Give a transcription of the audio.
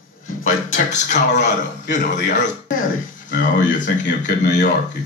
By Tex Colorado. You know, the Arizona. No, you're thinking of Kid New York.